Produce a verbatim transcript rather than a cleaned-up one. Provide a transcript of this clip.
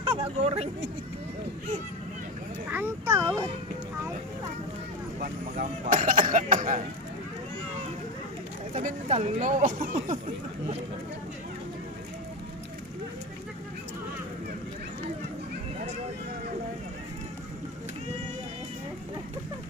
Anak goreng. Mantap. Magampang. Tapi ini tello.